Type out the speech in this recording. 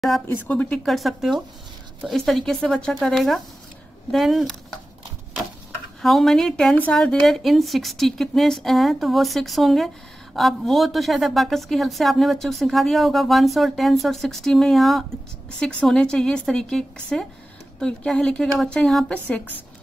आप इसको भी टिक कर सकते हो। तो इस तरीके से बच्चा करेगा। Then how many tens are there in 60, कितने हैं तो वो 6 होंगे। अब वो तो शायद अबाकस की हेल्प से आपने बच्चे को सिखा दिया होगा, वंस और टेंस और 60 में यहाँ 6 होने चाहिए इस तरीके से। तो क्या है लिखेगा बच्चा यहाँ पे 6।